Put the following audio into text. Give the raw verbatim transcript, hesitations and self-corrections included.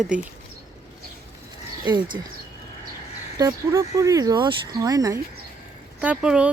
দিই। এই যে এটা পুরোপুরি রস হয় নাই, তারপরও।